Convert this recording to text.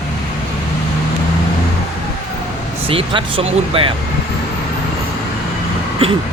สีพัดสมบูรณ์แบบ